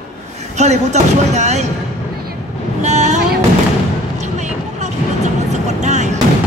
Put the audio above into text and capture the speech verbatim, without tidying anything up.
ข้าเลยพวกเจ้าช่วยไง แล้ว ทำไมพวกเราถึงหลุดจากมนต์สะกดได้